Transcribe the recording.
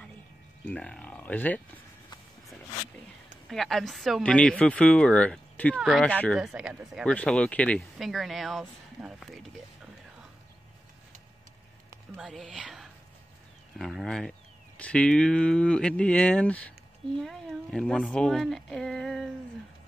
No, is it? Looks like it might be. I'm so muddy. Do you need fufu or a toothbrush? No, I got this. I got this. Where's Hello Kitty? Fingernails. Not afraid to get a little muddy. All right. Two Indians. Yeah. And one hole. This one is.